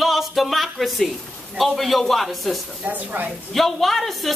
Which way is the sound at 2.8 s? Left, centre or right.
Right.